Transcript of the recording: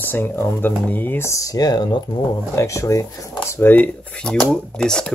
Underneath, yeah, not more. Actually, it's very few.